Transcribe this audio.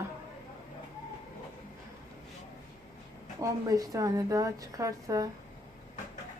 15 tane daha çıkarsa.